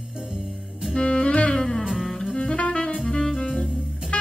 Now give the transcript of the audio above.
(no speech)